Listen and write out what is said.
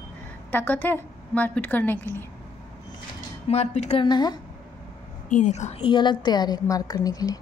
ताकत है मारपीट करने के लिए, मारपीट करना है। ये देखा, ये अलग तैयार है मार करने के लिए।